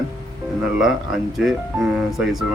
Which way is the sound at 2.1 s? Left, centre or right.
Centre.